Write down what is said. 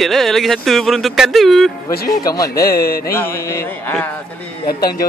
Lah, lagi satu peruntukan tu. Lepas tu, come on lah, naik. Datang jauh.